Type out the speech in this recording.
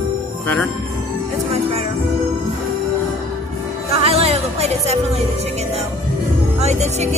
Better? It's much better. The highlight of the plate is definitely the chicken, though. Like the chicken.